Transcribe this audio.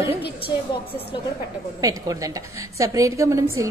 ఇచ్చే బాక్సెస్ లో కూడా పెట్టకూడదు. పెట్టకూడదంట. సెపరేట్ గా మనం.